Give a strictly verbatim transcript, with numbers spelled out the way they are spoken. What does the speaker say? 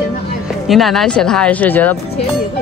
你奶奶嫌他碍事，觉得。